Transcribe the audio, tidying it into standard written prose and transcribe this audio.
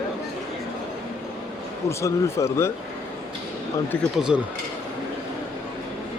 Bursa Nilüfer'de Antika Pazarı.